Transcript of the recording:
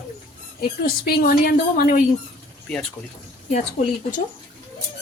একটু spring onion দেবো, মানে ওই পেঁয়াজ কলি। পেঁয়াজ কলি কুচো।